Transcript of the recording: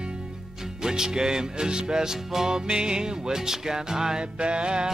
Which game is best for me? Which can I bear?